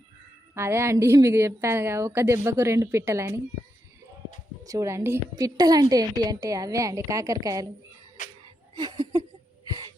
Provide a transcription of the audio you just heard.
అదే అండి, మీకు చెప్పానుగా ఒక దెబ్బకు రెండు పిట్టలని. చూడండి, పిట్టలు అంటే ఏంటి అంటే అవే అండి కాకరకాయలు.